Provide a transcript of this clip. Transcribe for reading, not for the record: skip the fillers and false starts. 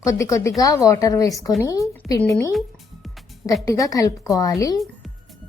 కొద్ది కొద్దిగా వాటర్ వేసుకొని పిండిని గట్టిగా కలుపుకోవాలి.